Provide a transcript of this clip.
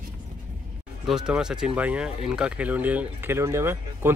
दोस्तों मैं सचिन भाई हैं, इनका खेलो इंडिया में कौन।